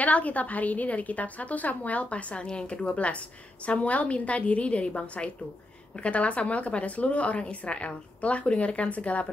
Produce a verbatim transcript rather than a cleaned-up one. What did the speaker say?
Alkitab hari ini dari kitab satu Samuel pasalnya yang kedua belas. Samuel minta diri dari bangsa itu. Berkatalah Samuel kepada seluruh orang Israel, telah kudengarkan segala